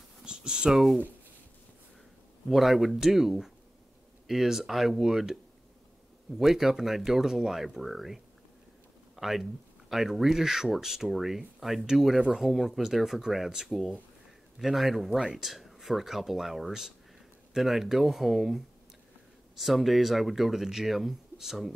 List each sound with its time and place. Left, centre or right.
0.2 s a sound: centre
0.7 s speech: centre
2.5 s speech: centre
6.4 s speech: centre
12.4 s speech: centre
15.0 s speech: centre
15.3 s speech: centre